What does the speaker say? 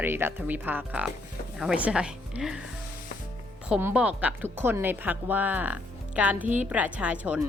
รีรัฐวิภาครับไม่ใช่ ผมบอกกับทุกคนในพรรคว่า การที่ประชาชน